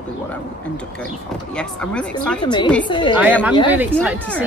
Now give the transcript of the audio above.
What I will end up going for. But yes, I'm really excited to make it. I am. I'm really excited to see.